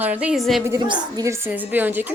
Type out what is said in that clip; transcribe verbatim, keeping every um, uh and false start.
Da izleyebilirsiniz bir önceki.